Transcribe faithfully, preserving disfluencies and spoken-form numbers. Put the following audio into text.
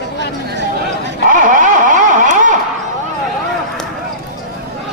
ఆహా, ఆహా.